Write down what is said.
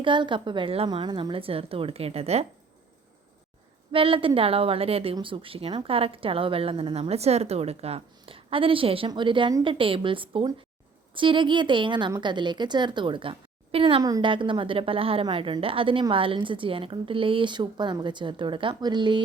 1/4 cup വെള്ളമാണ് നമ്മൾ ചേർത്ത് കൊടുക്കേണ്ടത്. വെള്ളത്തിന്റെ അളവ് വളരെയധികം സൂക്ഷിക്കണം. കറക്റ്റ് അളവ് വെള്ളം തന്നെ നമ്മൾ ചേർത്ത് കൊടുക്കുക. അതിനുശേഷം ഒരു 2 ടേബിൾ സ്പൂൺ ചിരകിയ തേങ്ങ നമുക്കതിലേക്ക് ചേർത്ത് കൊടുക്കാം. പിന്നെ നമ്മൾ ഉണ്ടാക്കുന്ന മധുരപലഹാരമായിട്ടുണ്ട്. അതിനെ ബാലൻസ് ചെയ്യാനൊക്കെ ഒരു ലേശം ഉപ്പ് നമുക്ക് ചേർത്ത് കൊടുക്കാം. ഒരു